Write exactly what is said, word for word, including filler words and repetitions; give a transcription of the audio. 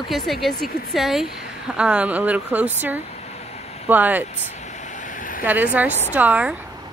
I guess you could say, um, a little closer, but that is our star.